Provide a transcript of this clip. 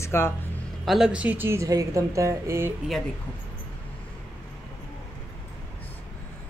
इसका अलग सी चीज है एकदम। तो या देखो।